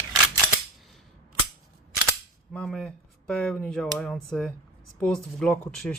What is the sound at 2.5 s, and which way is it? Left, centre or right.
Speech, centre.